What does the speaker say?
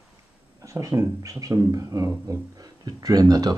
Let's have some. Oh, I'll just drain that off.